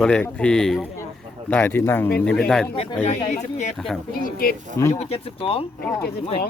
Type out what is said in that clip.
ตัวเลขที่ ได้ที่นั่งนี่ไม่ได้ไป นะครับ อายุ 72 72